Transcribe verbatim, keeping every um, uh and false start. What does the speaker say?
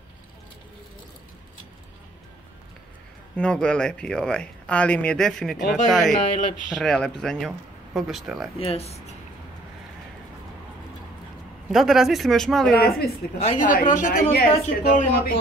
Mnogo je lep i ovaj, ali mi je definitivno Ovaj je taj najlepši. Prelep za nju. Pogledaj što je lep. Jest. Da li da razmislimo još malo ili... Razmisli pa Ajde da prošetamo šta će kolima.